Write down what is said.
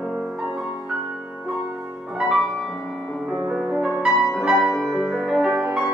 (no speech)